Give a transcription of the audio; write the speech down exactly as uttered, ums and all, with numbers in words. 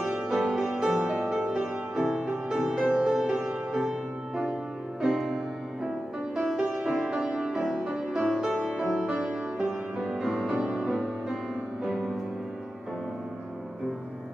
(no speech)